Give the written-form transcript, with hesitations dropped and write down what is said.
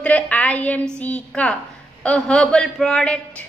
IMC का a herbal product.